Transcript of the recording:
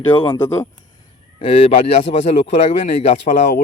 হোক অন্তত এই বাড়ির আশেপাশে লক্ষ্য রাখবেন, এই গাছপালা।